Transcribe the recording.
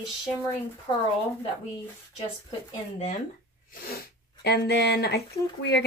Shimmering pearl that we just put in them. And then I think we are